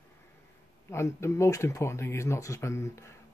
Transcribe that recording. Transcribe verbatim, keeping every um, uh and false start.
And the most important thing is not to spend